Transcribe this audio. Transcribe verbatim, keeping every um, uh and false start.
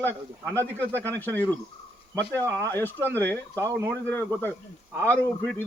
ಅನಧಿಕೃತ ಕನೆಕ್ಷನ್ ಇರುವುದು. ಮತ್ತೆ ಆ- ಎಷ್ಟು ಅಂದ್ರೆ ತಾವು ನೋಡಿದ್ರೆ ಗೊತ್ತಾಗ ಆರು ಫೀಟ್.